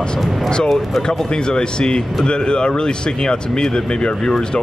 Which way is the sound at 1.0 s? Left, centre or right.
Left.